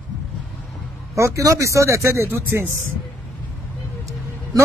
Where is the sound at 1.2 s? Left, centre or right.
Right.